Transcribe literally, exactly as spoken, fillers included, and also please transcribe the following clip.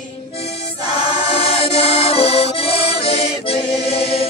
Стайня.